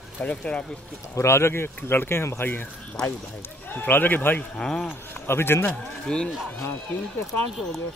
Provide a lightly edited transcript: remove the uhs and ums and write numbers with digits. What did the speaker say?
Collector office के पास। वो राजा के लड़के हैं, भाई हैं? भाई भाई। राजा के भाई? हाँ। अभी जिंदा है? तीन, हाँ, तीन के पाँच हो गए।